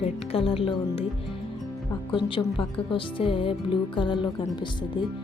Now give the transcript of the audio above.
Red కలర్లో ఉంది. కొంచెం పక్కకు వస్తే బ్లూ కలర్లో కనిపిస్తుంది.